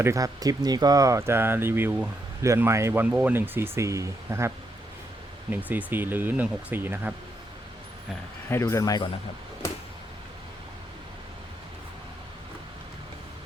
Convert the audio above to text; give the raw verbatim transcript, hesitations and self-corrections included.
สวัสดีครับ คลิปนี้ก็จะรีวิวเรือนไมล์ Volvo หนึ่งสี่สี่ นะครับ หนึ่งสี่สี่ หรือ หนึ่งหกสี่ นะครับ ให้ดูเรือนไมล์ก่อนนะครับ